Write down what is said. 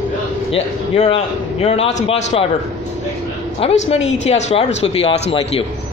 Yeah, you're an awesome bus driver. Thanks, man. I wish many ETS drivers would be awesome like you.